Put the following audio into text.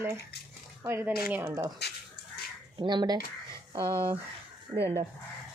വഴുതനങ്ങ ഉണ്ടോ നമ്മുടെ ഇത് കണ്ടോ?